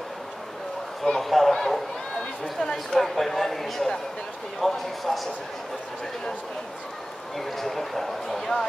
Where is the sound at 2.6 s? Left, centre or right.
Centre.